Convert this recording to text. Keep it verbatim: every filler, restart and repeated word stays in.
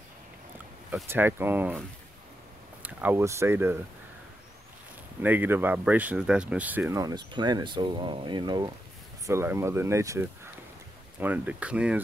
Attack on, I would say, the negative vibrations that's been sitting on this planet so long, you know. I feel like Mother Nature wanted to cleanse.